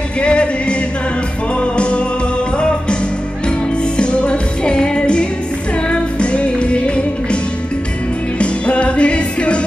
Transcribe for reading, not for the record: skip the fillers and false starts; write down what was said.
Get enough of. So I'll tell you something. But this could.